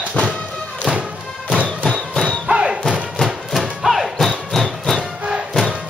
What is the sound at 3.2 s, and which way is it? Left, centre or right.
Music, centre.